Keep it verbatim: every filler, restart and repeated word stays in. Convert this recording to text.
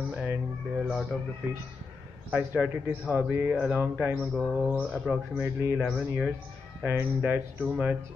And there are a lot of the fish. I started this hobby a long time ago, approximately eleven years, and that's too much.